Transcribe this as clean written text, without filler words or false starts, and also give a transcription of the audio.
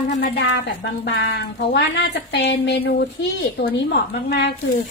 ธรรมดาแบบบางๆ เพราะว่าน่าจะเป็นเมนูที่ตัวนี้เหมาะมากๆ คือ